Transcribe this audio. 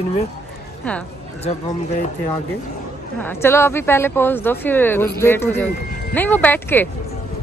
में। हाँ, जब हम गए थे आगे। हाँ चलो अभी पहले पोज दो, फिर लेट हो जाओ। नहीं वो बैठ के।